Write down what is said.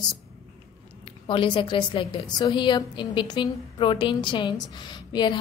Polysaccharides like that. So here in between protein chains we are